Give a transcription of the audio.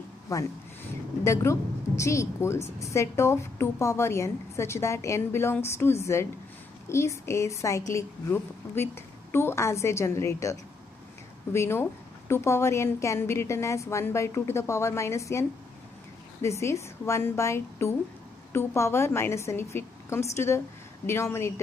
1. The group G equals set of 2 power n such that n belongs to Z is a cyclic group with 2 as a generator. We know 2 power n can be written as 1 by 2 to the power minus n. This is 1 by 2, 2 power minus n. If it comes to the denominator,